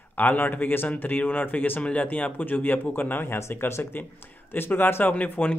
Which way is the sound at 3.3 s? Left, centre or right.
Left.